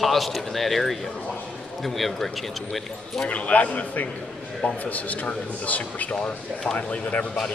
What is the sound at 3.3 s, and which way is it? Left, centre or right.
Speech, left.